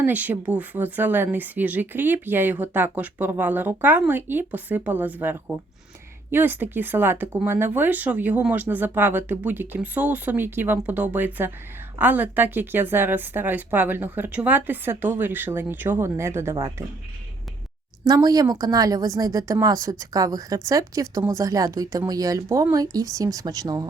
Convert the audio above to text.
мене ще був зелений свіжий кріп, я його також порвала руками і посипала зверху. І ось такий салатик у мене вийшов, його можна заправити будь-яким соусом, який вам подобається. Але так як я зараз стараюсь правильно харчуватися, то вирішила нічого не додавати. На моєму каналі ви знайдете масу цікавих рецептів, тому заглядуйте в мої альбоми і всім смачного!